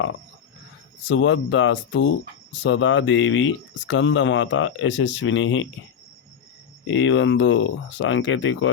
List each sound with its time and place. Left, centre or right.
1.0 s speech: left
6.8 s speech: left